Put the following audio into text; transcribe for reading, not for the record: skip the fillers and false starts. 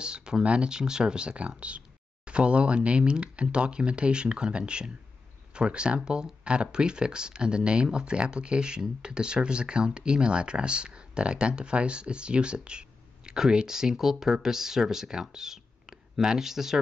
For managing service accounts. Follow a naming and documentation convention. For example, add a prefix and the name of the application to the service account email address that identifies its usage. Create single-purpose service accounts. Manage the